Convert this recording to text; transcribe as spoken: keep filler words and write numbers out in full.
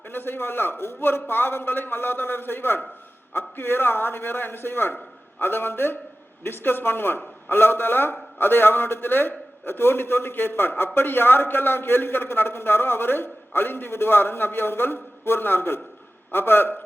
என்ன செய்வான் அல்லாஹ்? ஒவ்வொரு பாவங்களையும் அல்லாஹ் தாலா என்ன செய்வான்? அக்கு வேற ஆணி வேற என்ன செய்வான்? அதை வந்து டிஸ்கஸ் பண்ணுவான். அல்லாஹ் தாலா அதை அவனிடத்திலே தோண்டி தோண்டி கேட்பான். அப்படி யாருக்கெல்லாம் கேள்வி கணக்கு நடக்கின்றாரோ அவர் அழிந்து விடுவார் நபி அவர்கள் கூறினார்கள். அப்ப.